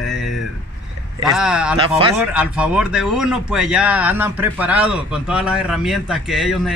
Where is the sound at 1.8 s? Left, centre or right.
Centre.